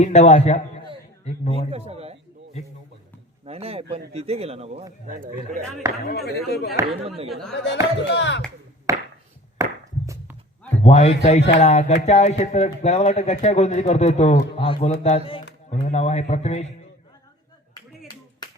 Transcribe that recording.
3 धावा अशा. 1-9 आणि 1-9 पडला. नाही नाही, पण तिथे गेला ना बाबा, दोन मधनं गेला. वाईटचा इशारा. गचाळ क्षेत्र, मला वाटतं गचाळ गोलंदाजी करतोय तो हा गोलंदाज. म्हणून नाव आहे प्रथमेश.